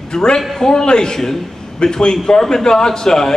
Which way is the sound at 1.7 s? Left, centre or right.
Left.